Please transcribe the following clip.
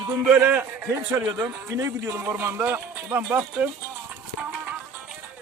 Bir gün böyle teyp çalıyordum. İneği gidiyordum ormanda. Ulan baktım.